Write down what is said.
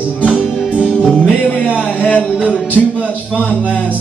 But maybe I had a little too much fun last